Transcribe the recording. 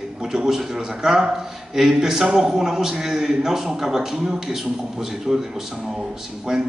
Mucho gusto tenerlos acá. Empezamos con una música de Nelson Cavaquinho, que es un compositor de los años 50.